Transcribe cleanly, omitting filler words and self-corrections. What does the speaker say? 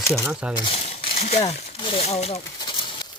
เสือนะสาวแหวน จ้าไม่ได้เอาดอก